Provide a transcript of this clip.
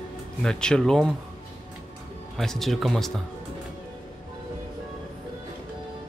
Dar ce luăm? Hai să încercăm asta.